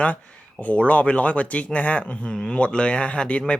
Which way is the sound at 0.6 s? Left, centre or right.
Centre.